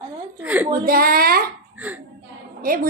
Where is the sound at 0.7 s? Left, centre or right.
Right.